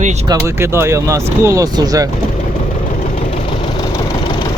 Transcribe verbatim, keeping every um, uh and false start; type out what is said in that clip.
Пшеничка викидає в нас колос уже.